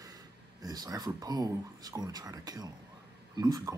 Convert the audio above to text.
And Cipher Pol is going to try to kill him. Luffy.